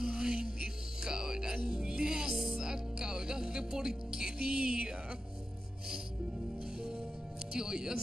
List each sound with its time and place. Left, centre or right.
0.0 s music: right
2.3 s music: centre
2.6 s music: centre
7.5 s speech: centre